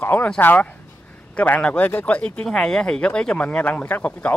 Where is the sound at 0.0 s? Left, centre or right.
Left.